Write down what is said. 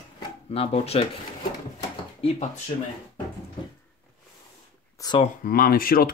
Na boczek i patrzymy, co mamy w środku.